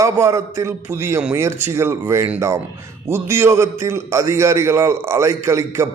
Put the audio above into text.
வியாபாரத்தில் புதிய முயற்சிகள் வேண்டாம். உத்தியோகத்தில் அதிகாரிகளால் அலைக்கழிக்க.